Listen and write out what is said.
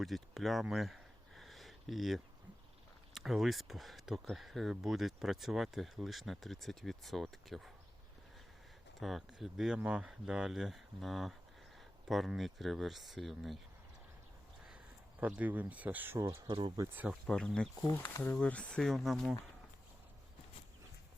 Будуть плями, і лист тільки буде працювати лише на 30%. Так, йдемо далі на парник реверсивний. Подивимося, що робиться в парнику реверсивному.